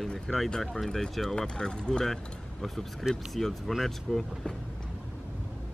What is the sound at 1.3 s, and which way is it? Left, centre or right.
Speech, centre.